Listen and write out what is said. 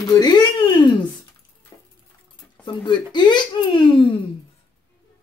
Good eatings. Some good eating.